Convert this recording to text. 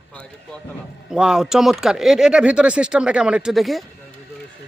Wow, চমৎকার। এটা ভিতরে সিস্টেমটা কেমন একটু দেখি।